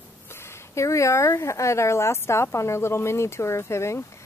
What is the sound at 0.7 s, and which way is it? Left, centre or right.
Speech, left.